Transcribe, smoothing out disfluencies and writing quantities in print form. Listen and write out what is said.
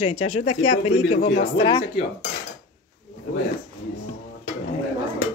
Gente, ajuda aqui a abrir que eu vou mostrar. Esse aqui, ó. Isso.